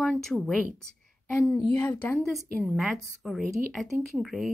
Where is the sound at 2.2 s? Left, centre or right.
Centre.